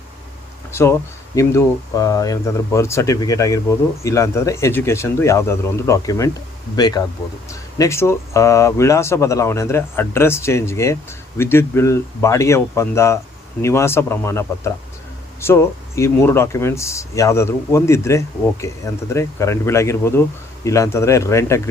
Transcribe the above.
So ನಿಮ್ಮದು ಏನಂತಂದರೆ birth certificate ಆಗಿರ್ಬೋದು, ಇಲ್ಲ ಅಂತಂದರೆ ಎಜುಕೇಷನ್ದು ಯಾವುದಾದ್ರೂ ಒಂದು ಡಾಕ್ಯುಮೆಂಟ್ ಬೇಕಾಗ್ಬೋದು. ನೆಕ್ಸ್ಟು ವಿಳಾಸ ಬದಲಾವಣೆ ಅಂದರೆ ಅಡ್ರೆಸ್ ಚೇಂಜ್ಗೆ ವಿದ್ಯುತ್ ಬಿಲ್, ಬಾಡಿಗೆ ಒಪ್ಪಂದ, ನಿವಾಸ ಪ್ರಮಾಣ ಪತ್ರ. ಸೊ ಈ ಮೂರು ಡಾಕ್ಯುಮೆಂಟ್ಸ್ ಯಾವುದಾದ್ರೂ ಒಂದಿದ್ದರೆ ಓಕೆ. ಅಂತಂದರೆ ಕರೆಂಟ್ ಬಿಲ್ ಆಗಿರ್ಬೋದು, ಇಲ್ಲ ಅಂತಂದರೆ ರೆಂಟ್.